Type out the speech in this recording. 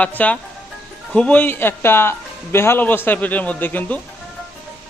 বাচ্চা খুবই একটা বেহাল অবস্থায় পেটের মধ্যে কিন্তু।